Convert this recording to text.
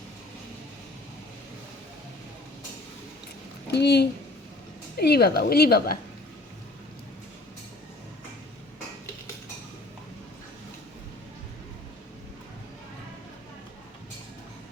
কি? উলি বাবা, উলি বাবা।